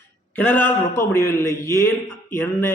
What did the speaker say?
கிணறால் ரொப்ப முடியவில்லை. ஏன் என்ன?